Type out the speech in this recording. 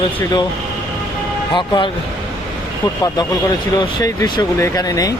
ছিল, হকার ফুটপাত দখল করেছিল, সেই দৃশ্যগুলো এখানে নেই।